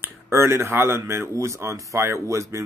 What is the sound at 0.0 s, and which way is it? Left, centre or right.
Speech, right.